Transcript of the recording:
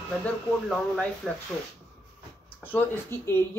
Weather coat long life flexo. So इसकी area.